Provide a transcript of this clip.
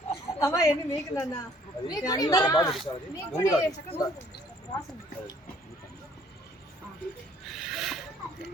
అమ్మా, ఎన్ని మీకు నాన్న?